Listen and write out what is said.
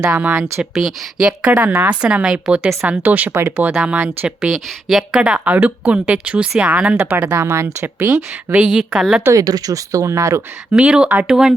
అని చెప్పి, ఎక్కడ నాశనమైపోతే సంతోషపడిపోదామా అని చెప్పి, ఎక్కడ అడుక్కుంటే చూసి ఆనందపడదామా అని చెప్పి 1000 కళ్ళతో ఎదురు చూస్తూ ఉన్నారు. మీరు అటువంటి